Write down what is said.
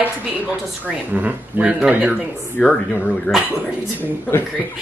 Like to be able to scream when I get things. You're already doing really great. I'm already doing really great.